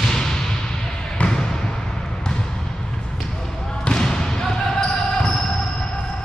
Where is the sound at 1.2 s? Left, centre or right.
Left.